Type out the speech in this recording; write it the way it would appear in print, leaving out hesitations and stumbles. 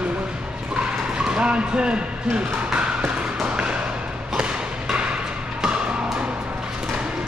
9, 10, 2.